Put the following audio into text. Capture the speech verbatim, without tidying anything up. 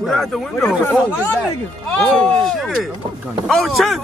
Out the window. Oh, oh shit. Oh shit.